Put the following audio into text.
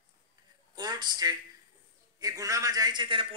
Courts છે એ ગુનામાં જાય છે ત્યારે.